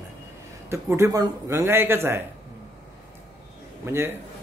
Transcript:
तर कुठे पण गंगा एकच आहे. म्हणजे.